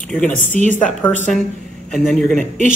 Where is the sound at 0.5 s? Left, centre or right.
Right.